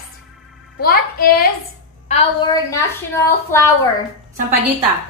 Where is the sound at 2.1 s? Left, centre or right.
Centre.